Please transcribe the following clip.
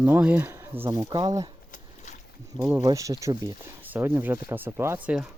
Ноги замокали, було вище чобіт. Сьогодні вже така ситуація.